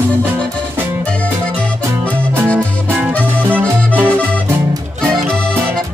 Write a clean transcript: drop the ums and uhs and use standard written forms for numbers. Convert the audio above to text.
(no speech)